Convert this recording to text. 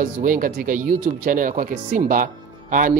Wengi katika YouTube channel ya kwake Simba. Ni